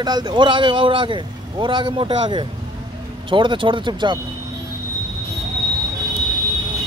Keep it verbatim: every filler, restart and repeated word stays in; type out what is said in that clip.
डाल दे और आगे और आगे और आगे मोटे आगे, छोड़ दे छोड़ दे चुपचाप।